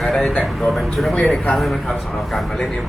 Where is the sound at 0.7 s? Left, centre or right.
Centre.